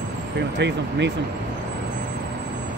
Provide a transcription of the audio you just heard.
They're gonna tase him, mace him.